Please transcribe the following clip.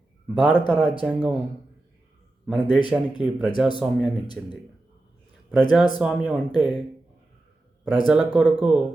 భారత రాజ్యాంగం మన దేశానికి ప్రజాస్వామ్యాన్ని ఇచ్చింది. ప్రజాస్వామ్యం అంటే ప్రజల కొరకు.